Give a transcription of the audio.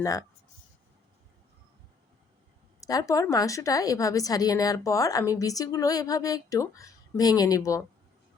না। তারপর মাংসটা এভাবে ছাড়িয়ে নেওয়ার পর আমি বিচিগুলো এভাবে একটু ভেঙে নিব।